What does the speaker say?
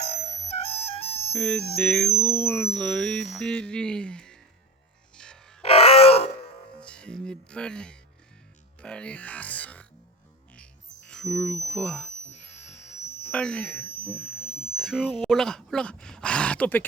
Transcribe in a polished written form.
왜 내 공을 너희들이. 진이 빨리 빨리 가서 들고 와. 빨리 들고 올라가 올라가. 아, 또 뺏겨.